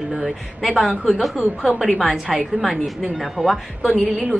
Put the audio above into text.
เลย ในตอนกลางคืนก็คือเพิ่มปริมาณใช้ขึ้นมานิดนึงนะ เพราะว่าตัวนี้ลิลลี่รู้